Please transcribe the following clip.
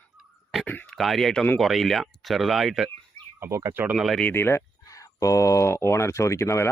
കാര്യമായിട്ടൊന്നും കുറയില്ല, ചെറുതായിട്ട്. അപ്പോൾ കച്ചവടം എന്നുള്ള രീതിയിൽ ഇപ്പോൾ ഓണർ ചോദിക്കുന്ന വില.